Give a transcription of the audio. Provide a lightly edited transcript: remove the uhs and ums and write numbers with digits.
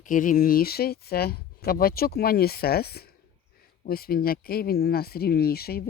Рівніший це кабачок Манісес. Ось він який, він у нас рівніший.